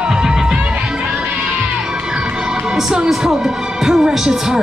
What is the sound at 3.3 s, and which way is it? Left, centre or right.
Speech, centre.